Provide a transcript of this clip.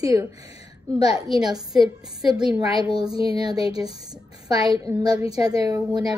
Too. But, you know, sibling rivals, you know, they just fight and love each other.